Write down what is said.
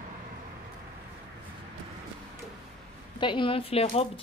دائما في les robes.